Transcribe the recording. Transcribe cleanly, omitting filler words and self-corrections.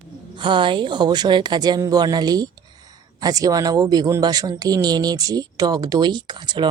High, অবসরের কাজে আমি বর্ণালী। আজকে বানাবো বেগুন বাসন্তী। নিয়ে নিয়েছি টক দই, কাঁচা।